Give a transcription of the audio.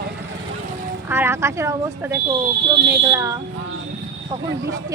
আর আকাশের অবস্থা দেখো, পুরো মেঘলা, কখন বৃষ্টি।